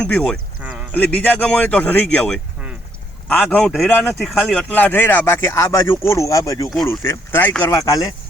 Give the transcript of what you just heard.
બી હોય. એટલે બીજા ઘઉં હોય તો ઢળી ગયા હોય. આ ઘઉં ઢેરા નથી, ખાલી આટલા ઢેરા, બાકી આ બાજુ કોળું, આ બાજુ કોળું છે. ટ્રાય કરવા કાલે.